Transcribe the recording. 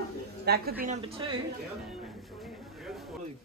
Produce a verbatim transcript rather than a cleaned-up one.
That could be number two.